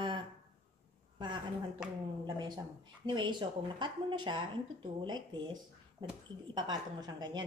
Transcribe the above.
Maaanuhan tong lamesa mo. Anyway, so kung nakat mo na siya into two like this, ipapatong mo siyang ganyan.